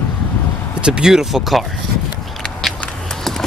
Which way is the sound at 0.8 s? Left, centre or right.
Right.